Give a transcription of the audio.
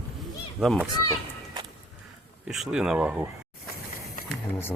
Да, Максику? Пішли на вагу. Я не знаю.